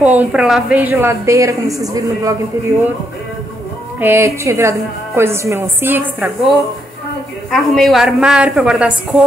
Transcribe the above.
Compra, lavei geladeira, como vocês viram no vlog anterior. Tinha virado coisas de melancia que estragou. Arrumei o armário pra guardar as coisas.